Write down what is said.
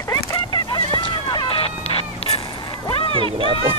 Pretty good apple.